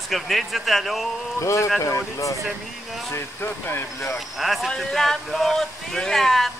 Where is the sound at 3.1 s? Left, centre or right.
Left.